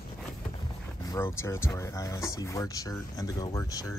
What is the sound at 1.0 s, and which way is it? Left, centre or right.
Speech, centre.